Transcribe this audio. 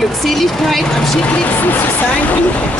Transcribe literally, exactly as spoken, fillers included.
Glückseligkeit am schicklichsten zu sein.